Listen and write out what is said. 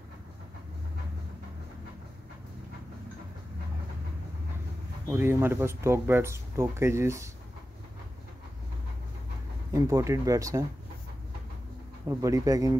और ये हमारे पास dog beds, dog cages, imported beds हैं और बड़ी पैकिंग।